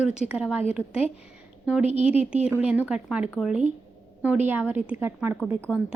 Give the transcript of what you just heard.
ರುಚಿಕರವಾಗಿರುತ್ತೆ. ನೋಡಿ, ಈ ರೀತಿ ಈರುಳ್ಳಿಯನ್ನು ಕಟ್ ಮಾಡಿಕೊಳ್ಳಿ. ನೋಡಿ ಯಾವ ರೀತಿ ಕಟ್ ಮಾಡ್ಕೋಬೇಕು ಅಂತ.